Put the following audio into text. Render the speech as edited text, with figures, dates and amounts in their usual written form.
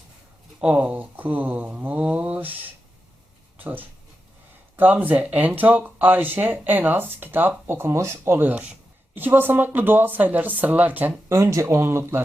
Okumuştur. Gamze en çok, Ayşe en az kitap okumuş oluyor. İki basamaklı doğal sayıları sıralarken önce onlukları